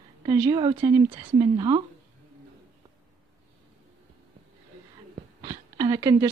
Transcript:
كنجيو عاوتاني من تحت منها. أنا كندير.